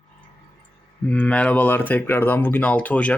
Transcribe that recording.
Merhabalar tekrardan. Bugün 6 Ocak.